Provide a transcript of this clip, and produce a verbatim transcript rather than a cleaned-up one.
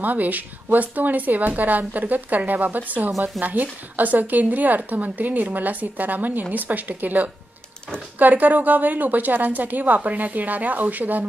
समावेश वस्तू आणि सेवा कराअंतर्गत करण्याबाबत सहमत नाहीत, असं केंद्रीय अर्थमंत्री निर्मला सीतारामन यांनी स्पष्ट केलं. कर्करोगावरील उपचारांसाठी वापरण्यात येणाऱ्या औषधांवर.